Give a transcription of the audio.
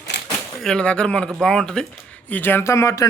వీళ్ళ దగ్గర మనకు బాగుంటుంది. ఈ జనతా మార్ట్.